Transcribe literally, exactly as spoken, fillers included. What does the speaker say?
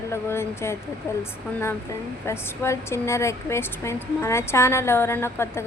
గురించి అయితే తెలుసుకుందాం friends. First of all చిన్న రిక్వెస్ట్ ఫ్రెండ్స్, మన ఛానల్ ఎవరైనా కొత్తగా.